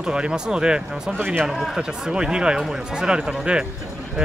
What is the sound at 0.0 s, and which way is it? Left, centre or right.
Speech, centre.